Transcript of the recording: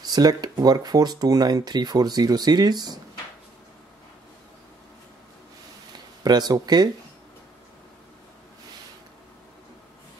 Select Workforce 29340 series. Press OK.